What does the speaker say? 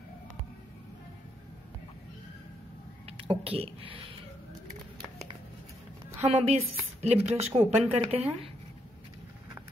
Okay, हम अभी इस लिप ब्रश को ओपन करते हैं।